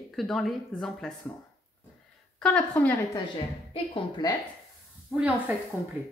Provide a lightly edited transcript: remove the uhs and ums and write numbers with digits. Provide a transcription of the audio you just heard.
Que dans les emplacements. Quand la première étagère est complète, vous lui en faites compléter.